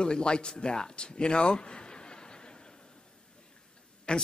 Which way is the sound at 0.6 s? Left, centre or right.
Left.